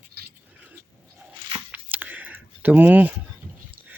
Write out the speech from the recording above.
Тому.